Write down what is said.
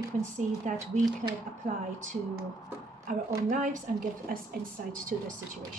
Frequency that we could apply to our own lives and give us insight to the situation.